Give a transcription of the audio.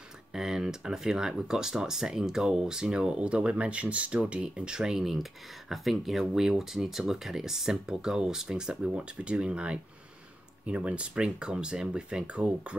And I feel like we've got to start setting goals. You know, although we mentioned study and training, I think, you know, we ought to need to look at it as simple goals, things that we want to be doing. Like, you know, when spring comes in, we think, oh,